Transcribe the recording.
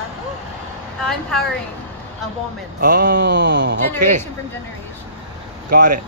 Empowering. A woman. Oh, okay. Generation from generation. Got it.